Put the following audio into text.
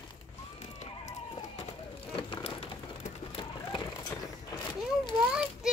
You want